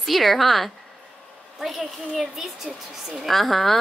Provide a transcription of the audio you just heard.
Cedar, huh? Like I can give these two to Cedar. Uh-huh.